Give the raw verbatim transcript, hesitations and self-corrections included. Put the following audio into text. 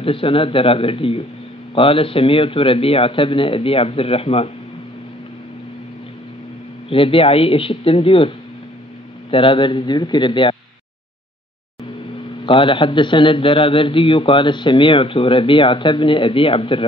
Haddesena Deraverdiyyü. Kâle semi'tu Rebi'ate ibn Ebi Abdurrahman. Rebi'a'yı işittim diyor. Deraverdi diyor ki Rebi'a. Kâle haddesena Deraverdiyyü kâle semi'tu Rebi'ate ibn Ebi Abdurrahman.